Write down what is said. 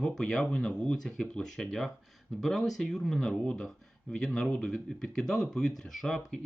Його появою на вулицях і площадях збиралися юрми народу, підкидали повітря шапки.